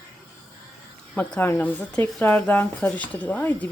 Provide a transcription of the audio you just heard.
Makarnamızı tekrardan karıştırıyoruz. Ay.